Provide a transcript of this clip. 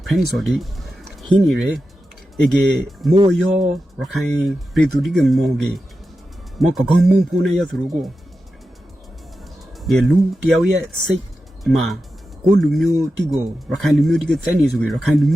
ဖြစ်နီစွာတိ ဟိနီရေ။ အေကေ မင်း ယော ရခိုင်ပြည်သူတိကို မြင်ကေ မင်း ကကောင်းမုန်းဖို့နန့် ယော သူရို့ကို။ ဒေလူတယောက်ရဲ့ စိတ်မှာ ကိုယ့်လူမျိုးတိကို ရခိုင်လူမျိုးတိကို သတ်နီဆိုကေ ရခိုင်လူမျ